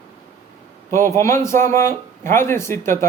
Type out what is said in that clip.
তো ফমান সামা হাজির সিত্তাতা।